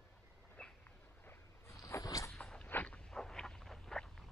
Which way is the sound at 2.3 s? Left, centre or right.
Centre.